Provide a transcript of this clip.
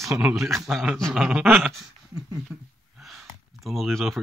Gewoon een licht aan en zo. Dan nog iets over.